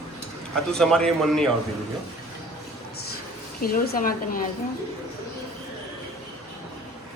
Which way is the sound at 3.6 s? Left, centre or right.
Left.